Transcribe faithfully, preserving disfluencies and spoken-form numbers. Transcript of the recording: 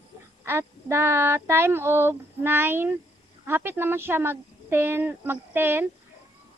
At the time of nine, hapit naman siya mag ten, mag ten.